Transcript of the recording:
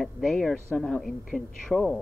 They are somehow in control.